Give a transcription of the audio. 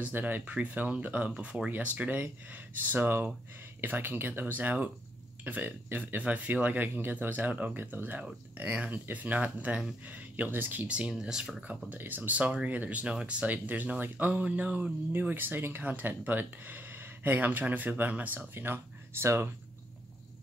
That I pre-filmed before yesterday, so if I can get those out, if I feel like I can get those out, I'll get those out, and if not, then you'll just keep seeing this for a couple days. I'm sorry, there's no like, oh no, new exciting content, but hey, I'm trying to feel better myself, you know? So.